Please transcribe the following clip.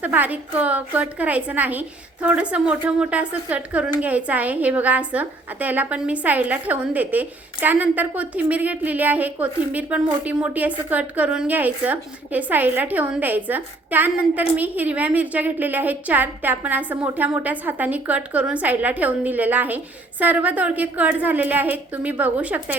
बारीक कट करायचं नाही, थोडंसं मोठं मोठं असं कट करून घ्यायचं आहे. हे बघा असं. आता याला पण मी साईडला ठेवून देते. त्यानंतर कोथिंबीर घेतलेली आहे. कोथिंबीर पण मोठी मोठी असं कट करून घ्यायचं, हे साईडला ठेवून द्यायचं. त्यानंतर मी हिरव्या मिरच्या घेतलेल्या आहेत 4, त्या पण असं मोठ्या मोठ्याच हाताने कट करून साईडला ठेवून दिलेलं आहे. सर्व दोडके कट झालेले आहेत, तुम्ही बघू शकता.